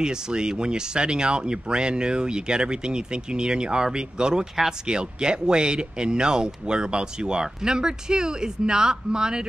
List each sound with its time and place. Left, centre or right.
0.0 s speech: centre